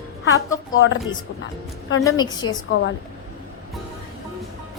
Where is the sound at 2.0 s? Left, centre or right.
Centre.